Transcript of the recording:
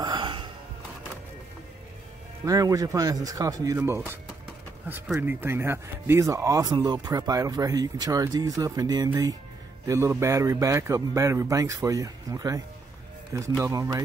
Learn which appliance is costing you the most. That's a pretty neat thing to have. These are awesome little prep items right here. You can charge these up and then their little battery backup and battery banks for you. Okay. There's another one right.